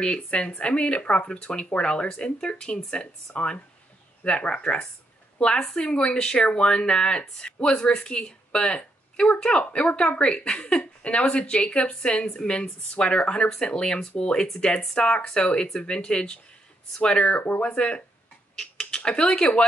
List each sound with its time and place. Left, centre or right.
0.0 s a woman's voice: left